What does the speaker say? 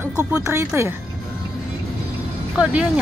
Engku Putri itu ya? Kok dia